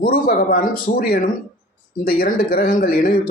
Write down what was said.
குரு பகவானும் சூரியனும் இந்த இரண்டு கிரகங்கள் இணைவு.